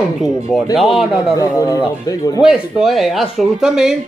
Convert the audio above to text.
Un tubo, no, no, no, no, no, no. Questo è assolutamente.